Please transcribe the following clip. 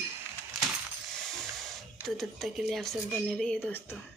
तो तब तक के लिए आप सब बने रहिए दोस्तों।